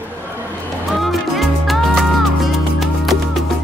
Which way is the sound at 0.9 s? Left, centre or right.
Centre.